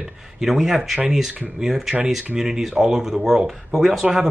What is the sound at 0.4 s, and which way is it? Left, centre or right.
Speech, centre.